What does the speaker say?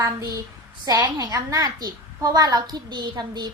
ามดี แสงแห่งอำนาจจิต เพราะว่าเราคิดดีทำดี